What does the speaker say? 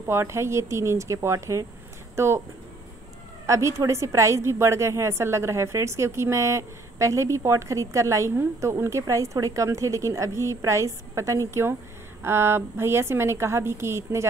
Pot है ये 3 inch के पॉट हैं। तो अभी थोड़े से प्राइस भी बढ़ गए हैं ऐसा लग रहा है फ्रेंड्स, क्योंकि मैं पहले भी पॉट ख़रीद कर लाई हूँ तो उनके प्राइस थोड़े कम थे, लेकिन अभी प्राइस पता नहीं क्यों, भैया से मैंने कहा भी कि इतने।